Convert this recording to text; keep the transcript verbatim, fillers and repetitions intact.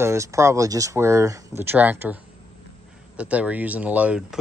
So it's probably just where the tractor that they were using to load.